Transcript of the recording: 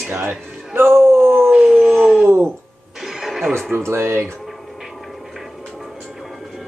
Guy. No! That was bootleg.